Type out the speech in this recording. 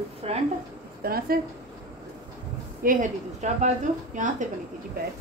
Front इस तरह से। ये है जी दूसरा बाजू, यहाँ से बनेगी जी बैक।